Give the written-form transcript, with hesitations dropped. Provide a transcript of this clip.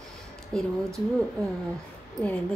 ఈరోజు నేను ఎందుకు